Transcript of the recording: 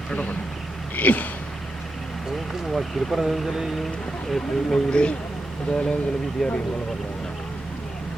വക്കീൽ പറഞ്ഞതെന്ന് വെച്ചാൽ ഈ ഏപ്രിൽ മെയ്യിൽ എന്തായാലും ഇതിന് വിധി അറിയുമെന്നാണ് പറഞ്ഞത്.